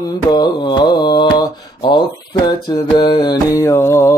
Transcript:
Affet beni ya.